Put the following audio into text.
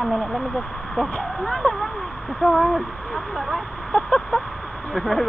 A minute, let me just get. It's alright.